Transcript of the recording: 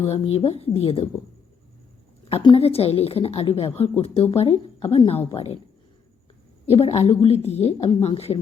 আমি এবার দিয়ে দেবো। আপনারা চাইলে এখানে আলু ব্যবহার করতেও পারেন, আবার নাও পারেন। এবার আলুগুলি দিয়ে আমি মাংসের